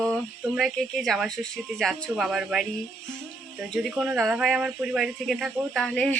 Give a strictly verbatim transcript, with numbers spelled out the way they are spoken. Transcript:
তোমরা কে কে জামাই ষষ্ঠীতে যাচ্ছ বাবার বাড়ি? তো যদি কোনো দাদাভাই আমার পরিবারে থেকে থাকো তাহলে।